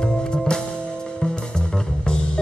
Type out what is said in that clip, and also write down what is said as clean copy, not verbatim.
(no speech)